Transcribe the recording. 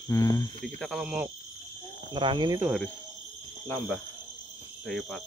Jadi kita kalau mau nerangin itu harus nambah daya.